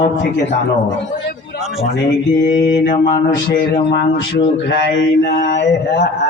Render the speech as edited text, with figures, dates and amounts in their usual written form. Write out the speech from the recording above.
থেকে দানব। অনেকদিন মানুষের মাংস খাই নাই।